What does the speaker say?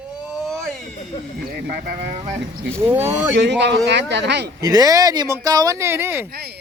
โอ้ย ไปไปไปไป โอ้ย อยู่ที่กรรมการจัดให้ นี่เด้นี่หมองเก่ามันนี่นี่ ให้